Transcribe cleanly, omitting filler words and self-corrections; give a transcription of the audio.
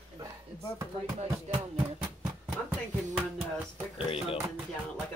It's pretty much down there. I'm thinking run a stick or There you go. something down it like.